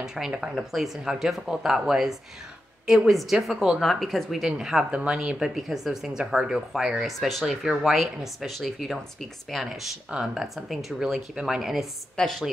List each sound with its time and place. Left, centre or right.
0.0 s speech: centre
12.2 s speech: centre